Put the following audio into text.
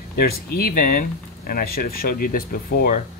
There's even, and I should have showed you this before,